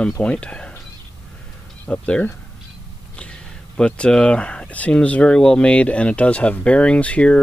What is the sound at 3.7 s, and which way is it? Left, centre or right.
Speech, centre.